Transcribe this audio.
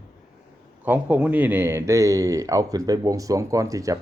ของพวกมื้อนี้นี่ได้เอาขึ้นไปบวงสรวงก่อนที่จะ